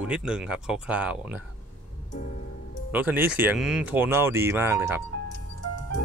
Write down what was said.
นิดนึงครับคร่าวๆนะ รถคันนี้เสียง tonal ดีมากเลยครับ